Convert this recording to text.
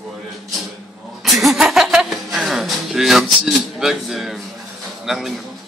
J'ai eu un petit bug de narine.